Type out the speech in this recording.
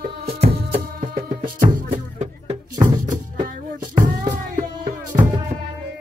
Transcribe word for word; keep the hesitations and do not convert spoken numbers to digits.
I would fly.